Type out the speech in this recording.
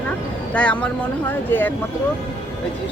না। তাই আমার মনে হয় যে একমাত্র।